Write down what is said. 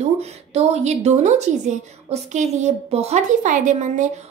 तो ये दोनों चीज़ें उसके लिए बहुत ही फ़ायदेमंद है।